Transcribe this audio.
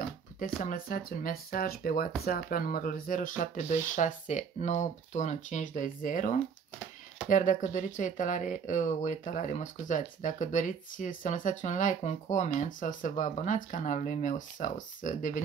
Puteți să-mi lăsați un mesaj pe WhatsApp la numărul 0726 981 520. Iar dacă doriți o etalare, mă scuzați, dacă doriți să-mi lăsați un like, un coment sau să vă abonați canalului meu sau să deveniți